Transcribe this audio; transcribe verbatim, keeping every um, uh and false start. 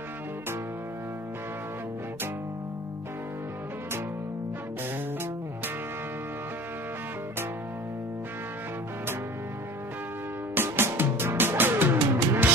(no speech)